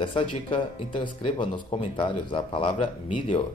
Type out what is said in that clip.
Dessa dica, então escreva nos comentários a palavra milho.